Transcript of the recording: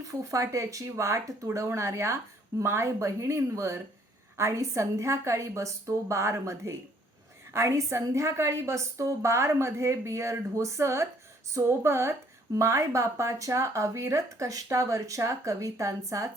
फुफाट्याची वाट तुडवणाऱ्या माय बहिणींवर. आणि संध्याकाळी बसतो बारमध्ये, आणि संध्याकाळी बसतो बारमध्ये बियर ढोसत, सोबत मायबापाच्या अविरत कष्टावरच्या कवितांचा.